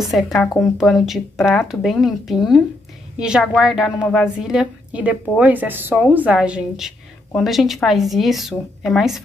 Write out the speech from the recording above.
Secar com um pano de prato bem limpinho e já guardar numa vasilha e depois é só usar, gente. Quando a gente faz isso, é mais